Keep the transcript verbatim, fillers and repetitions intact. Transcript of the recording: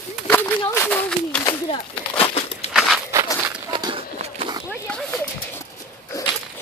Jumping over here, you can get up. Where's the other kid?